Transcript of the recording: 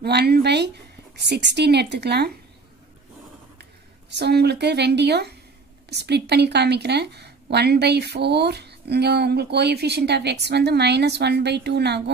1 by 16 எடுத்துக்கலாம். So உங்களுக்கு ரெண்டையும் ஸ்ப்ளிட் பண்ணி காமிக்கிறேன். 1 பை 4, இங்கே உங்களுக்கு coefficient of X வந்து மைனஸ் 1 பை 2ன்னு ஆகும்.